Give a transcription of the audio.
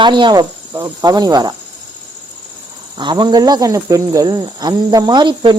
ராணியாக பவனி வாரா. அவங்கெல்லாம் கண்ணு பெண்கள். அந்த மாதிரி பெண்.